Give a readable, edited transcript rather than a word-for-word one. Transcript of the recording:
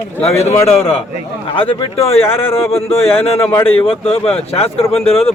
ನಾವು ಇದು ಮಾಡೋರು. ಅದು ಬಿಟ್ಟು ಯಾರ್ಯಾರೋ ಬಂದು ಏನೇನೋ ಮಾಡಿ ಇವತ್ತು ಶಾಸಕರು ಬಂದಿರೋದು.